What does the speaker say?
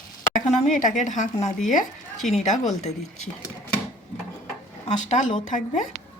এখন আমি এটাকে ঢাকনা দিয়ে চিনিটা গলতে দিচ্ছি। আঁচটা লো থাকবে।